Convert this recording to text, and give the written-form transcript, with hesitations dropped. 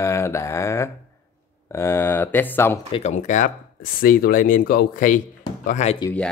Đã test xong cái cọng cáp C to Lightning của Aukey có hai chiều dài.